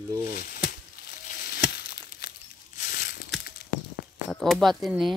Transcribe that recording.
Tempat obat ini.